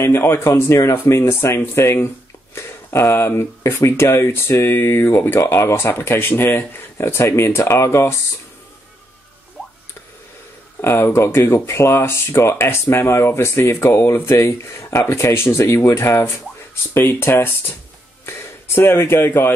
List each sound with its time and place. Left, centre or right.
0.0 s speech: left
0.5 s speech: left
4.7 s speech: left
5.4 s speech: left
10.8 s speech: left
18.8 s speech: left